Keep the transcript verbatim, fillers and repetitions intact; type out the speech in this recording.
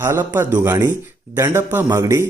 Halappa ದುಗಾಣಿ, Dandappa Magadi.